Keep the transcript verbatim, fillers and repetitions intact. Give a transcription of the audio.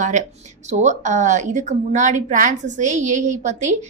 So இதுக்கு முன்னாடி பிரான்சிஸே AI பற்றி.